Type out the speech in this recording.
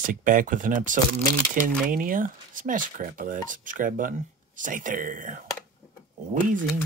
Stick back with an episode of Mini Tin Mania. Smash the crap out of that subscribe button. Scyther. Weezing.